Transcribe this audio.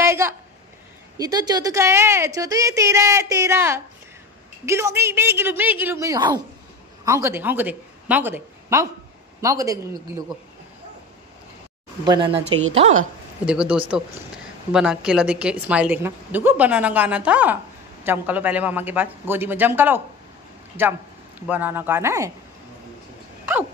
आएगा। ये तो छोटू का है, छोटू ये तेरा है, तेरा। गिलू आ गई, मेरी गिलू, मेरी गिलू, मेरी। आओ आओ कर दे, आओ कर दे, माओ कर दे, माओ माओ कर दे गिलू को। बनाना चाहिए था। देखो दोस्तों बना केला देख के स्माइल देखना। देखो बनाना गाना था। जम करो पहले मामा के पास गोदी में, जम करो, जम बनाना गाना है। आओ।